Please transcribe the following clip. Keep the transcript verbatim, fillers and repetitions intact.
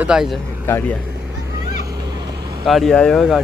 यता आइज, गाडी आयो, गाडी आयो, गाडी।